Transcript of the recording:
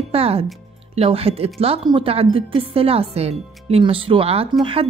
Pad، لوحة إطلاق متعددة السلاسل لمشروعات محددة.